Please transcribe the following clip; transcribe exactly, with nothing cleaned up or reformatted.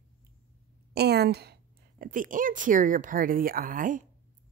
And at the anterior part of the eye,